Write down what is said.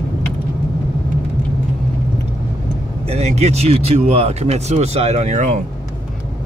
And then get you to commit suicide on your own.